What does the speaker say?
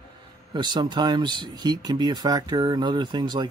Because sometimes heat can be a factor and other things like